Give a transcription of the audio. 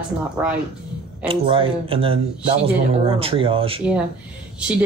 That's not right. And right, so and then that was when we were in triage. Yeah, she did.